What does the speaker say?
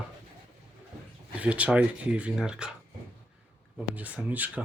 Dwie czajki i winerka. To będzie samiczka.